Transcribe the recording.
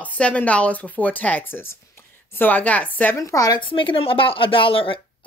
$7 before taxes. So I got 7 products, making them about a dollar.